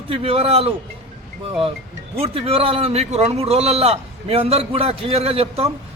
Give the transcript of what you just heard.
పూర్తి వివరాలను మీకు 2-3 రోజులల్లా మీ అందరికి కూడా క్లియర్గా చెప్తాం.